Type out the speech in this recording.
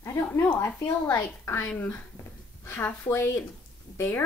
I don't know. I feel like I'm halfway there.